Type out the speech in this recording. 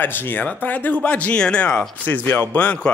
Ela tá derrubadinha, né, ó. Pra vocês verem, ó, o banco, ó.